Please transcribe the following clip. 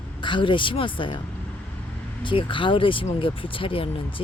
가을에 심었어요. 제가 가을에 심은 게 불찰이었는지.